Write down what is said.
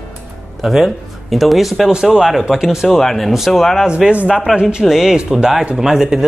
Tá vendo? Então isso pelo celular, eu tô aqui no celular, né? No celular às vezes dá pra gente ler, estudar e tudo mais, dependendo.